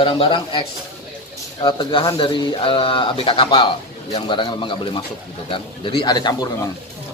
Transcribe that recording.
Barang-barang ex tegahan dari ABK kapal yang barangnya memang nggak boleh masuk gitu kan. Jadi ada campur memang.